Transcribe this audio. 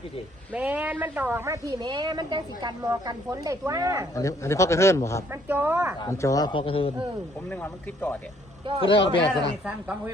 แม่นมันต้องออกมาพี่แม่มันจังสิกันหมอกกันฝนได้ตัว อันนี้พ่อกระเทินบ่ครับ มันจอ มันจอพ่อกระเทิน เออ ผมนึกว่ามันคือจอดเนี่ย จอ ผู้ได้ออกแบบนะ สร้างต้อง